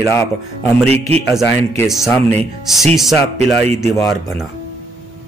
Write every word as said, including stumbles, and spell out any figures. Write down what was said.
मिलाप अमरीकी अज़ाइम के सामने सीसा पिलाई दीवार बना।